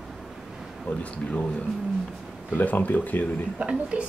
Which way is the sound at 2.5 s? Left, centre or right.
Left.